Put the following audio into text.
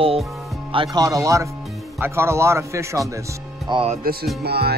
I caught a lot of fish on this. This is my